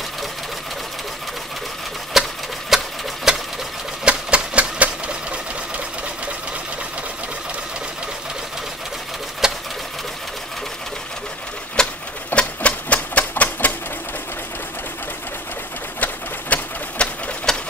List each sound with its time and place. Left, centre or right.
2.1 s a sound: centre
2.7 s sewing machine: centre
4.0 s typewriter: right
9.4 s sewing machine: centre
11.8 s bird: centre
12.4 s typewriter: left
16.5 s sewing machine: left
17.5 s sewing machine: centre